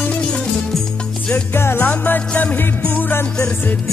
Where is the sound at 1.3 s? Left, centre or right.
Left.